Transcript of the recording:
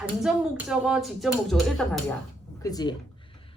간접 목적어, 직접 목적어 일단 말이야. 그지?